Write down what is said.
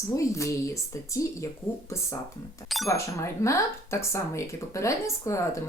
Своєї статті, яку писатимете. Ваша mind map, так само як і попередня, складатиме.